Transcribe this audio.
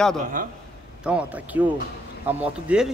Aham. Então, ó, tá aqui a moto dele.